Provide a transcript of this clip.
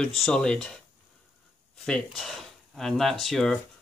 Good solid fit, and that's your